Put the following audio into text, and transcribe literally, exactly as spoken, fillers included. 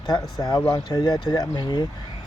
ทะสาวังชยชยมเห